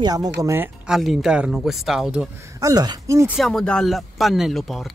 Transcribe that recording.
Vediamo com'è all'interno quest'auto. Allora, iniziamo dal pannello porta.